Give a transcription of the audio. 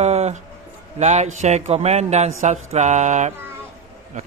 Like, share, komen dan subscribe.